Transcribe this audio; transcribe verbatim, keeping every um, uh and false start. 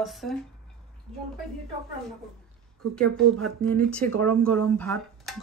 আছে। জলপাই দিয়ে টক রান্না করব। খুকি আপু ভাত নিয়ে নিচ্ছে, গরম গরম ভাত।